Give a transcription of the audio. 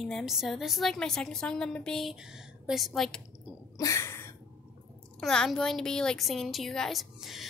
Them. So this is like my second song that I'm gonna be like I'm going to be like singing to you guys.